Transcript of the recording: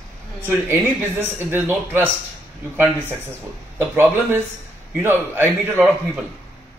So in any business, if there's no trust, you can't be successful. The problem is, I meet a lot of people.